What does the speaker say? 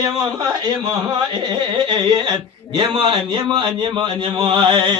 Yeman yeman yeman yeman yeman.